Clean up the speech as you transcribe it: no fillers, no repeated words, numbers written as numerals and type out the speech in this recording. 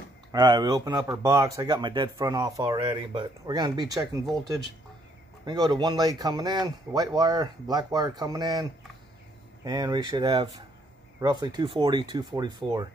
All right, we open up our box. I got my dead front off already, but we're going to be checking voltage. We're going to go to one leg coming in, the white wire, black wire coming in, and we should have roughly 240, 244.